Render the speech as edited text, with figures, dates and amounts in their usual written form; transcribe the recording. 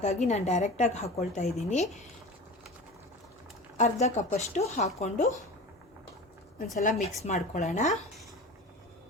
ಹಾಗಾಗಿ ನಾನು ಡೈರೆಕ್ಟಾಗಿ ಹಾಕ್ಕೊಳ್ತಾ ಇದ್ದೀನಿ. ಅರ್ಧ ಕಪ್ಪಷ್ಟು ಹಾಕ್ಕೊಂಡು ಒಂದ್ಸಲ ಮಿಕ್ಸ್ ಮಾಡ್ಕೊಳ್ಳೋಣ.